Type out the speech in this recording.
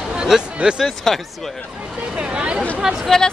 This is Times Square. Times Square.